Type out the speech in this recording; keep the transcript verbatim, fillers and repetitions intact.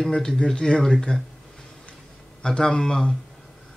И говорит, эврика. А там.